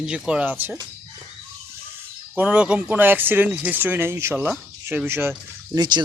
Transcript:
করা আছে, কোনো রকম কোনো অ্যাক্সিডেন্ট হিস্টোরি নেই ইনশাল্লাহ, সে বিষয়ে নিশ্চিত।